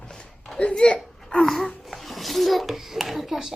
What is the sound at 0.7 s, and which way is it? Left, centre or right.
Speech, left.